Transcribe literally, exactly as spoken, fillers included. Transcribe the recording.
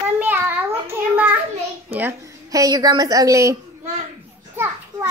Yeah. Hey, your grandma's ugly. Mom.